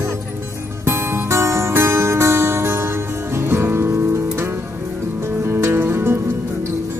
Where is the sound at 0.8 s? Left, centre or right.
Right.